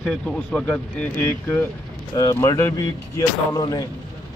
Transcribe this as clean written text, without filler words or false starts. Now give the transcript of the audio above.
थे तो उस वक़्त एक मर्डर भी किया था उन्होंने।